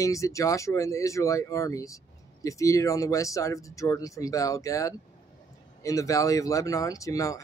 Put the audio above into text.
Kings that Joshua and the Israelite armies defeated on the west side of the Jordan from Baalgad in the valley of Lebanon to Mount